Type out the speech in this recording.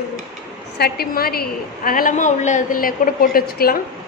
சட்டி மாதிரி அகலமாக உள்ள இதில் கூட போட்டு வச்சுக்கலாம்.